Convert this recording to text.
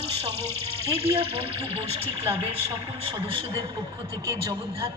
সহ হেডিয়া বন্ধু গোষ্ঠী ক্লাবের সকল সদস্যদের পক্ষ থেকে জগদ্ধাত্রী।